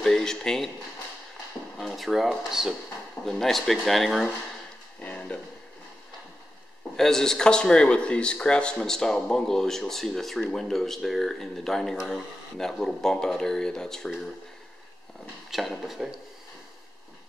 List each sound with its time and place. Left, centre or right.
0.0 s speech: centre
1.8 s a man's voice: centre
5.0 s a sound: centre
7.0 s a man's voice: centre
15.5 s a man's voice: centre